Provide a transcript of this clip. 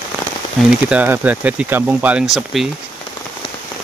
Nah, ini kita berada di kampung paling sepi.